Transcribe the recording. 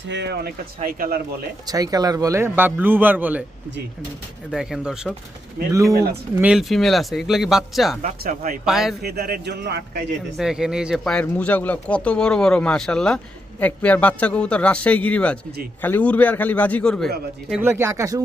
অনেকটা ছাই কালার বলে। ছাই কালার বলে বা ব্লু বার বলে। জি। দেখেন দর্শক, blue male female আছে। এগুলো কি বাচ্চা? বাচ্চা ভাই, পায়ের ফেদারের জন্য আটকায় যেতেছে। দেখেন এই যে পায়ের মোজাগুলো কত বড় বড় মাশাআল্লাহ। এক পেয়ার বাচ্চা কবুতর রাজশাহী গিরিবাজ। জি। খালি উড়বে আর খালি বাজি করবে। উড়াবাজি, হ্যাঁ। এগুলা কি আকাশে?